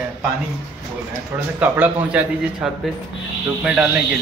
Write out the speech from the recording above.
पानी बोल रहे हैं, थोड़ा सा कपड़ा पहुंचा दीजिए छत पे धूप में डालने के लिए।